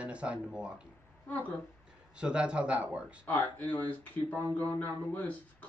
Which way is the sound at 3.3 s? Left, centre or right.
Left.